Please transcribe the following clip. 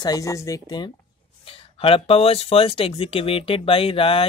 Sizes देखते हैं। Harappa was first excavated by